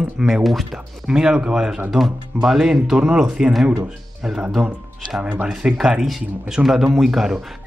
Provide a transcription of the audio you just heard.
Me gusta. Mira lo que vale el ratón. Vale en torno a los 100 euros el ratón. O sea, me parece carísimo. Es un ratón muy caro.